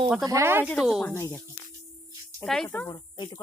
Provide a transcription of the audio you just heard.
কত বড় বড় হয়েছে দেখো পান, এই দেখো। তাই তো? বড়, এই তো।